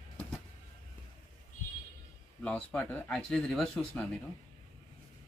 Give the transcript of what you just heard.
Blouse part actually ఇది reverse చూస్తున్నారు మీరు.